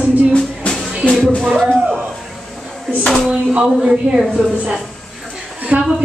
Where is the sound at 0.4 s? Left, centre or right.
Centre.